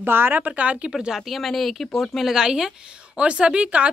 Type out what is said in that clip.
12 प्रकार की प्रजातियां मैंने एक ही पॉट में लगाई हैं और सभी